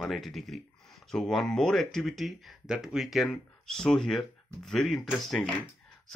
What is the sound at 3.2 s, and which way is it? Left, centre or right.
Speech, centre.